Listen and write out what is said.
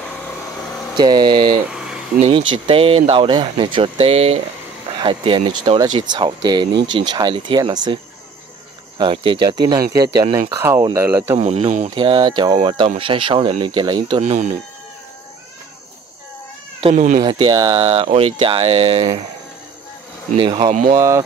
Chế nữ chỉ tê đâu đấy, nữ chỉ tê hai tiền nữ chỉ đâu đã chỉ chậu chế nữ chỉ chạy lý thiết nó sư. Chế cho tin năng thiết cho nên khâu là tôi muốn nu thiết cho và tao muốn sai sâu được nữ chế là những tôi nu nữ. Tôi nu nữ hai tiền ôi chạy nữ họ mua.